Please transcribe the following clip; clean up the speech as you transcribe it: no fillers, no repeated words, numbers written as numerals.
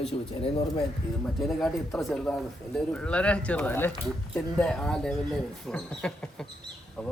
ചെനയെന്ന് പറയുമ്പോൾ ഇത് മറ്റേതിനെക്കാട്ടി ഇത്ര ചെറുതാണ്. എന്റെ ഒരു വളരെ ചെറുതല്ലേ? മുട്ടിന്റെ ആ ലെവലിലെ വരുത്തുള്ളൂ.